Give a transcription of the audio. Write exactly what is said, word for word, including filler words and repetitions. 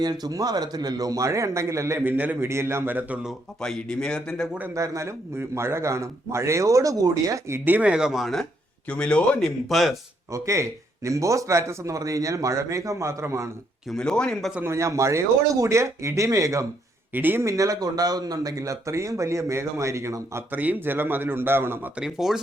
കഴിഞ്ഞാൽ ചുമ്മാ വരത്തില്ലല്ലോ. മഴയുണ്ടെങ്കിലല്ലേ മിന്നലും ഇടിയെല്ലാം വരത്തുള്ളൂ. അപ്പൊ ആ ഇടിമേഘത്തിന്റെ കൂടെ എന്തായിരുന്നാലും മ- മഴ കാണും. മഴയോട് കൂടിയ ഇടിമേഘമാണ് cumulo nimbus. Okay, nimbo Stratus എന്ന് പറഞ്ഞു കഴിഞ്ഞാൽ മഴമേഘം മാത്രമാണ്. ക്യുമുലോ നിംബസ് എന്ന് പറഞ്ഞാൽ മഴയോട് കൂടിയ ഇടിമേഘം. ഇടിയും മിന്നലൊക്കെ ഉണ്ടാകുന്നുണ്ടെങ്കിൽ അത്രയും വലിയ മേഘമായിരിക്കണം, അത്രയും ജലം അതിലുണ്ടാവണം, അത്രയും ഫോഴ്സ്.